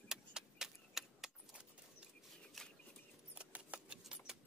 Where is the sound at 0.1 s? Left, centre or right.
Centre.